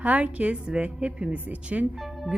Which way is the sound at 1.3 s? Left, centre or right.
Right.